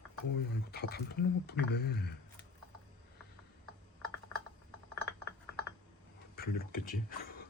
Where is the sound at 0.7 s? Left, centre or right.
Left.